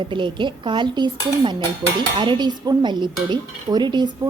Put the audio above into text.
ത്തിലേക്ക് 1/4 ടീസ്പൂൺ മഞ്ഞൾപ്പൊടി, 1/2 ടീസ്പൂൺ മല്ലിപ്പൊടി, 1 ടീസ്പൂൺ.